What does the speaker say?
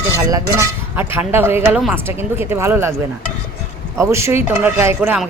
ভালো লাগবে না, আর ঠান্ডা হয়ে গেলেও মাছটা কিন্তু খেতে ভালো লাগবে না। অবশ্যই তোমরা ট্রাই করে আমাকে।